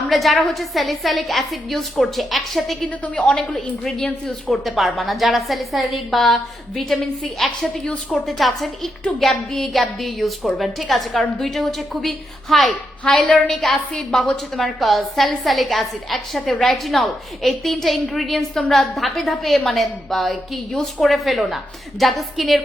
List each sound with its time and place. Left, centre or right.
0.1 s a woman's voice: centre
3.2 s a woman's voice: centre
4.5 s a woman's voice: centre